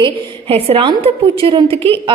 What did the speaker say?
ಹೆಸರಾಂತ ಪೂಜ್ಯರೊಂದಿಗೆ.